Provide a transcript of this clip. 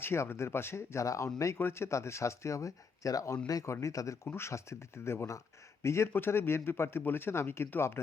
আপনাদের পাশে, যারা অন্যায় করেছে তাদের শাস্তি হবে, যারা অন্যায় করেনি তাদের কোনো শাস্তি দিতে দেব না। নিজের প্রচারে বিএনপি প্রার্থী বলেছেন, আমি কিন্তু আপনাদের।